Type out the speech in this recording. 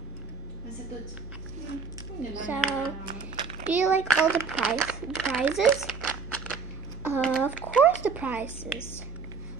Lasă toți. So, do you like all the prizes? Of course the prizes.